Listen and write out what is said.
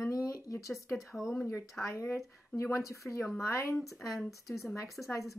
Uni, you just get home and you're tired and you want to free your mind and do some exercises.